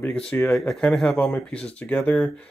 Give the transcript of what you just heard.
But you can see I kind of have all my pieces together.